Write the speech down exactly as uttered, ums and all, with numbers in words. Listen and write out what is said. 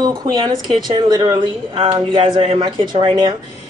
Quiana's Kitchen, literally. Um, you guys are in my kitchen right now.